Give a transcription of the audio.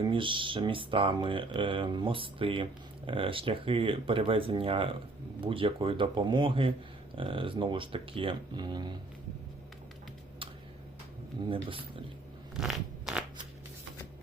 Між містами, мости, шляхи перевезення будь-якої допомоги, знову ж таки,